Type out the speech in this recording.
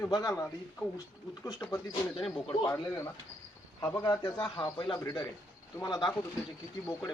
बघा ना, ते इतकं उत्कृष्ट पद्धतीने त्याने बोकड पाळलेलं आहे ना. हा बघा, त्याचा हा पहिला ब्रीडर आहे. तुम्हाला दाखवतो त्याचे किती बोकड आहे.